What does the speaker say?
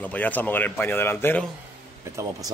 Bueno, pues ya estamos en el paño delantero. Estamos pasando.